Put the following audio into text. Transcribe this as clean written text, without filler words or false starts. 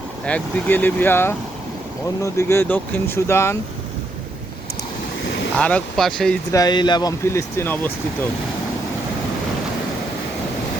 একদিকে লিবিয়া, অন্যদিকে দক্ষিণ সুদান, আর এক পাশে ইসরায়েল এবং ফিলিস্তিন অবস্থিত।